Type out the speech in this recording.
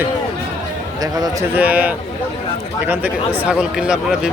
দেখা যাচ্ছে যে এখান থেকে ছাগল কিনলে আপনারা।